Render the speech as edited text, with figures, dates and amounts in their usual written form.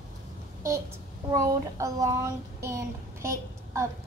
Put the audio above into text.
It rolled along and picked up.